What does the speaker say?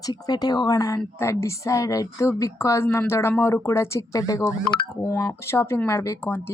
ಚಿಕ್ಕಪೇಟೆಗೆ ಹೋಗೋಣ ಅಂತ ಡಿಸೈಡ್ ಆಯಿತು. Because ನಮ್ಮ ದೊಡ್ಡಮ್ಮವರು ಕೂಡ ಚಿಕ್ಕಪೇಟೆಗೆ ಹೋಗಬೇಕು, ಶಾಪಿಂಗ್ ಮಾಡಬೇಕು ಅಂತ.